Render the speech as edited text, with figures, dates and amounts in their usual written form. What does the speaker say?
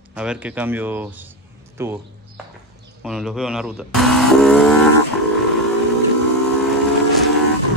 A ver qué cambios tuvo. Bueno, los veo en la ruta.